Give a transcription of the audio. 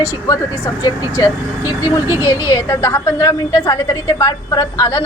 शिकवत होती subject teacher की ती मुलगी गेली आहे, तर 10-15 मिनटं झाले तरी ते बाळ परत आलं.